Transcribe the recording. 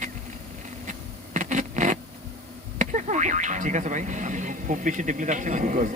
ঠিক আছে ভাই, আমি খুব বেশি ডিপলি যাচ্ছি না। Because.